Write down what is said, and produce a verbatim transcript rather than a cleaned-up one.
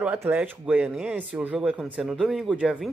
O Atlético Goianiense. O jogo vai acontecer no domingo, dia vinte.